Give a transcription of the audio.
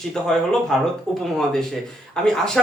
হয় হলো ভারত উপমহাদেশে। আমি আশা